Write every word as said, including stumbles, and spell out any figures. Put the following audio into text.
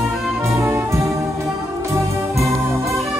(no speech)